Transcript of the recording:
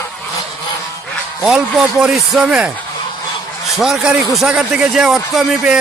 অল্প পরিশ্রমে সরকারি কোষাগার থেকে যে অর্থ আমি পেয়ে।